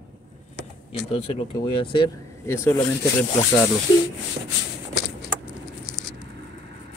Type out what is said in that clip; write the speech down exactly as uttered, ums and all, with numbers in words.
Y entonces lo que voy a hacer es solamente reemplazarlo.